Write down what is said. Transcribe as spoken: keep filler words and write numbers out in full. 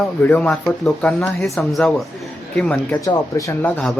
व्हिडिओमार्फत लोकांना हे समजावं की मणक्याच्या ऑपरेशनला घाबर.